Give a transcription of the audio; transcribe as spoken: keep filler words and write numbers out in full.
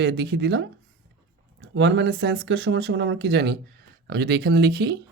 দেখিয়ে দিলাম। One minus sine square সমান সমান আমরা কি জানি? আমি যদি এখানে লিখি।